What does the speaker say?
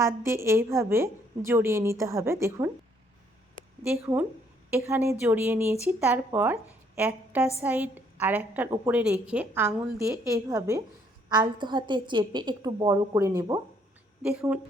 হাত দিয়ে এইভাবে জড়িয়ে নিতে হবে। দেখুন দেখুন এখানে জড়িয়ে নিয়েছি। তারপর একটা সাইড আর একটার উপরে রেখে আঙুল দিয়ে এইভাবে আলতো হাতে চেপে একটু বড় করে নেব। দেখুন।